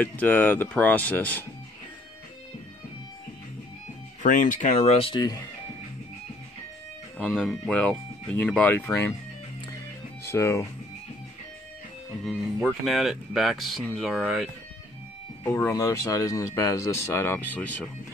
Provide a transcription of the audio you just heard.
The process. Frame's kind of rusty on the, well, the unibody frame. So I'm working at it. Back seems all right. Over on the other side isn't as bad as this side, obviously. So.